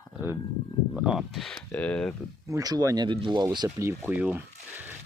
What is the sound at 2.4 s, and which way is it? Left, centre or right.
Speech, right.